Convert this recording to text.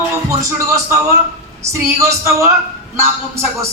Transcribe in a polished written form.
నువ్వు పురుషుడికి వస్తావో, స్త్రీకి వస్తావో, నపుంసకు.